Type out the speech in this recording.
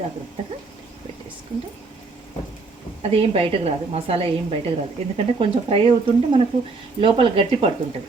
జాగ్రత్తగా పెట్టేసుకుంటే అది ఏం బయటకు రాదు, మసాలా ఏం బయటకు రాదు. ఎందుకంటే కొంచెం ఫ్రై అవుతుంటే మనకు లోపల గట్టి పడుతుంటుంది.